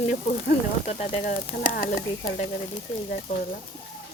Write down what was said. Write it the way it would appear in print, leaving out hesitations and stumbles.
অতটা দেখা যাচ্ছে না, আলু দুই ফালটা করে দিয়েছে, এই যা করলাম।